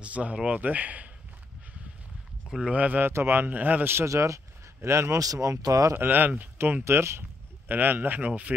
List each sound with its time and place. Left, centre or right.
0.0 s speech: right
2.6 s speech: right
3.1 s speech: right
4.0 s speech: right
4.8 s speech: right
5.9 s speech: right
6.8 s speech: right
7.6 s speech: right